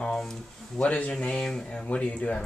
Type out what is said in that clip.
What is your name and what do you do at